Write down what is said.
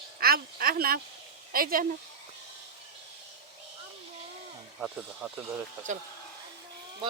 আহনাফ, এই যে আহনাফ। হাতে ধরে। চলো।